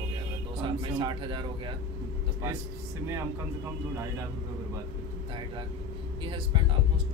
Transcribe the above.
हो गया, 2 साल में 60,000 हो गया तो इसमें हम कम से कम 2-2.5 लाख रुपए बर्बाद कर 2.5 lakh. He has spent almost.